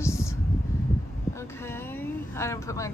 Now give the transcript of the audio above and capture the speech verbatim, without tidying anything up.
Okay, I didn't put my